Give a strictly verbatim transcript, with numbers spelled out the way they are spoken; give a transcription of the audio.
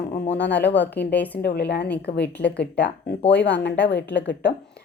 മൂന്നോ നാലോ വർക്കിംഗ് ഡേയ്സിന്റെ ഉള്ളിലാണ് നിങ്ങൾക്ക് വീട്ടിൽ കിട്ടുക. പോയി വാങ്ങണ്ട, വീട്ടിൽ കിട്ടും.